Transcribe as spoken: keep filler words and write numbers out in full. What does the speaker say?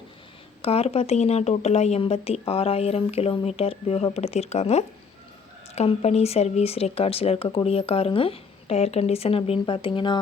Car பார்த்தீங்கன்னா டோட்டலாக எண்பத்தி ஆறாயிரம் கிலோமீட்டர் உபயோகப்படுத்தியிருக்காங்க. கம்பெனி சர்வீஸ் ரெக்கார்ட்ஸில் இருக்கக்கூடிய காருங்க. டயர் கண்டிஷன் அப்படின்னு பார்த்தீங்கன்னா.